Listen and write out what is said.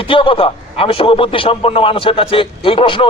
দ্বিতীয় কথা, আমি শুভবুদ্ধি সম্পন্ন মানুষের কাছে এই প্রশ্ন।